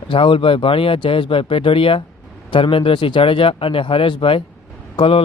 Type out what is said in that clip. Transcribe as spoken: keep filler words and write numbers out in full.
રાહુલભાઈ ભાણિયા, જયેશભાઈ પેઢડિયા, ધર્મેન્દ્રસિંહ જાડેજા અને હરેશભાઈ કલોલ.